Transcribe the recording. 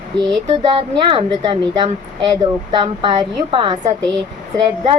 ఏతు ధర్మ్యామృతమిదం యదోక్తం పర్యుపాసతే. శ్రద్ధ.